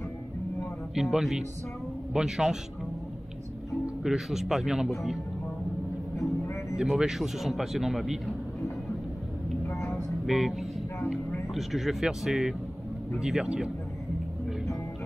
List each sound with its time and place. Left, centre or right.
0.9 s speech: centre
4.0 s speech: centre
6.1 s music: left
6.8 s speech: centre
9.8 s a sound: centre
11.5 s speech: centre